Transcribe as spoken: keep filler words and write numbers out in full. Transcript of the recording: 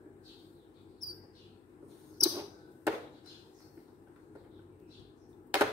(no speech)